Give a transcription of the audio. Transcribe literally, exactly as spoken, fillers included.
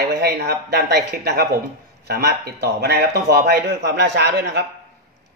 ไว้ให้นะครับ ด้านใต้คลิปนะครับผมสามารถติดต่อมาได้ครับต้องขออภัยด้วยความล่าช้าด้วยนะครับ